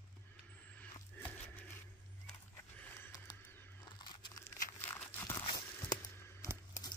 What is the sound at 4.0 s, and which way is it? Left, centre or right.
Crumpling, left.